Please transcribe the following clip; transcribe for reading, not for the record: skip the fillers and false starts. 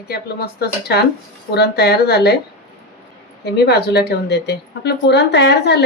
इथे आपलं मस्त असं छान पुरण तयार झालंय. हे मी बाजूला ठेवून देते. आपलं पुरण तयार झालंय.